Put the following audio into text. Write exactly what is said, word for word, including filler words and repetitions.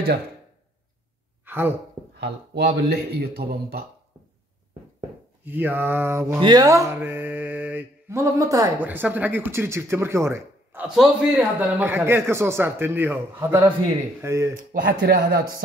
Jar. Hal. Hal waaba lix iyo tobanba. Yaa waa Yaa? Maray. Malab ma tahay? War, xisaabtan xaggee ku jiri jirtay markii hore? Soo fiiri haddana mar kale. Xaggeed ka soo saartay, nihow? Haddana fiiri. Haye. Waxaad tidhaahdaa.